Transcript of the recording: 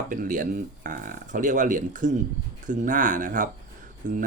เป็นเหรียญ เขาเรียกว่าเหรียญครึ่งหน้านะครับครึ่งหน้า